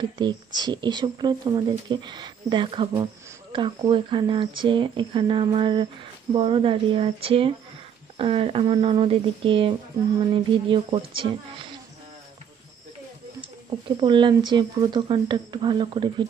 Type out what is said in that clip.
দেখছি, এসবগুলো তোমাদেরকে দেখাবো। কাকু এখানে আছে, এখানে আমার বড় দাঁড়িয়ে আছে, আর আমার ননদ এদিকে মানে ভিডিও করছে। ওকে বললাম যে পুরো দোকানটা একটু ভালো করে।